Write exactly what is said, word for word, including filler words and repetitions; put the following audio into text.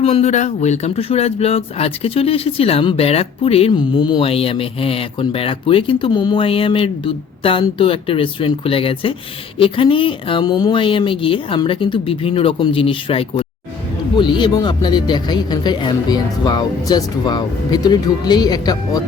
বন্ধুরা, welcome to Suraj blogs. আজকে চলে এসেছিলাম ব্যারাকপুরের মোমো আইয়ামে। হ্যাঁ, এখন ব্যারাকপুরে কিন্তু মোমো আইয়ামের দুর্দান্ত একটা রেস্টুরেন্ট খুলে গেছে। এখানে মোমো আইয়ামে গিয়ে আমরা কিন্তু বিভিন্ন রকম জিনিস ট্রাই করি বলি এবং আপনাদের দেখাই এখানকার ambience. Wow, just wow! ভেতরে ঢুকলেই একটা।